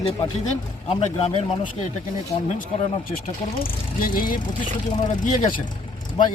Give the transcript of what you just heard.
পাঠিয়ে দিন, আমরা গ্রামের মানুষকে এটাকে নিয়ে কনভিন্স করানোর চেষ্টা করব যে এই এই প্রতিশ্রুতি ওনারা দিয়ে গেছেন বা।